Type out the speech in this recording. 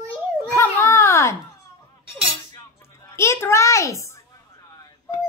Come on. Eat rice.